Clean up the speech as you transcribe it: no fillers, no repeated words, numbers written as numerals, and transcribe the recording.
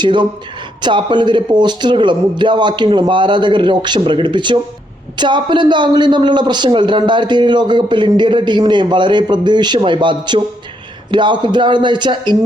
ചെയ്തു. ചാപ്പലിനെതിരെ പോസ്റ്ററുകളും മുദ്രാവാക്യങ്ങളും ആരാധകർ രോക്ഷം പ്രകടിപ്പിച്ചു. ചാപ്പലും ഗാംഗുലിയും തമ്മിലുള്ള പ്രശ്നങ്ങൾ 2007 ലോകകപ്പിൽ ഇന്ത്യയുടെ ടീമിനെയും വളരെ പ്രതികൂലമായി ബാധിച്ചു. രാഹുൽ ദ്രാവിഡ് നയിച്ച